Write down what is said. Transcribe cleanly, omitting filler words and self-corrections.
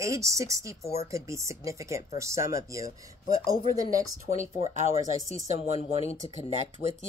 Age 64 could be significant for some of you, but over the next 24 hours, I see someone wanting to connect with you.